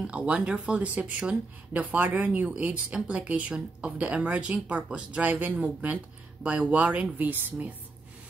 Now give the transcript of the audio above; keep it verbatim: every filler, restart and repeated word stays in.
A Wonderful Deception, The Further New Age Implication of the Emerging Purpose-Driven Movement by Warren V. Smith.